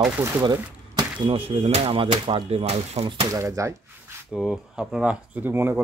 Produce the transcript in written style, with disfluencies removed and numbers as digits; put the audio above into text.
করতে পারেন, কোনো অসুবিধা নেই। আমাদের পার ডে মাল সমস্ত জায়গায় যায়। তো আপনারা যদি মনে করেন।